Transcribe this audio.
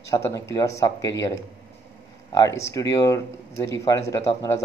57 kilohertz sub ক্যারিয়ারে। আর স্টুডিওর যে ডিফারেন্স এটা তো আপনারা।